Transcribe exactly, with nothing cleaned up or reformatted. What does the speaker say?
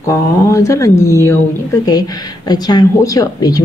Có rất là nhiều những cái cái trang hỗ trợ để chúng.